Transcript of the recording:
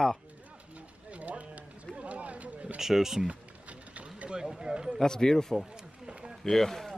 It shows some. That's beautiful. Yeah.